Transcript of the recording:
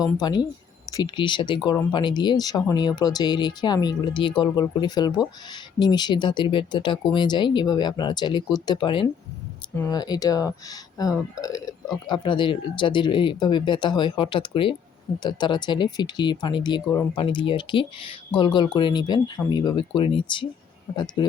গরম পানি, ফিটকিরির সাথে গরম পানি দিয়ে সহনীয় পর্যায়ে রেখে আমি এগুলো দিয়ে গল গল করে ফেলবো। নিমিষে দাঁতের ব্যথাটা কমে যায়। এভাবে আপনারা চাইলে করতে পারেন। এটা আপনাদের যাদের এইভাবে ব্যথা হয় হঠাৎ করে, তারা চাইলে ফিটকিরির পানি দিয়ে গরম পানি দিয়ে আর কি গল গল করে নেবেন। আমি এভাবে করে নিচ্ছি। হঠাৎ করে।